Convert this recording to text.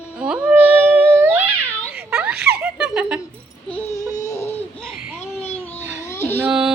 No.